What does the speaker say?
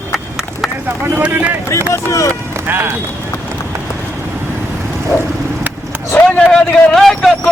సోనియా గాంధీ గారి నాయకత్వం.